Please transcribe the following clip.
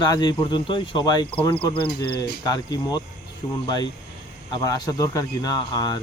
আজ এই পর্যন্তই। সবাই কমেন্ট করবেন যে কার কি মত, সুমন ভাই আবার আসা দরকার কিনা। আর।